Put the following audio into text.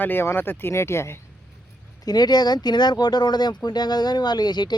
వాళ్ళు ఏమన్నా తినేటియా తినేటియా కానీ తినేదానికి ఒకటో రెండో తెంపుకుంటాం కదా, కానీ వాళ్ళు చెట్టు.